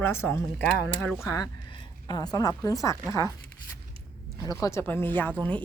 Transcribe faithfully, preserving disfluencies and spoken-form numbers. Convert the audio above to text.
ละสองหมื่นเก้าพันนะคะ ลูกค้า สำหรับพื้นสักนะคะ แล้วก็จะไปมียาวตรงนี้